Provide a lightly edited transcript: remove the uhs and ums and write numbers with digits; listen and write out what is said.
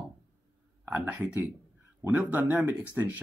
على الناحيتين، ونفضل نعمل extension.